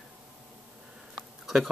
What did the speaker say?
Click